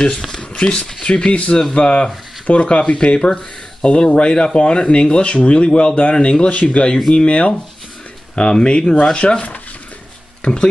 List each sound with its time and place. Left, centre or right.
0.2 s a sound: centre
0.5 s speech: centre
1.0 s speech: left
9.1 s speech: left